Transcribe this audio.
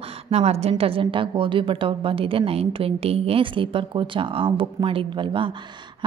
ನಾವು ಅರ್ಜೆಂಟಾಗಿ ಹೋದ್ವಿ, ಬಟ್ ಅವ್ರು ಬಂದಿದ್ದೆ 9:20ಗೆ. Sleeper coach book ಮಾಡಿದ್ವಲ್ವ.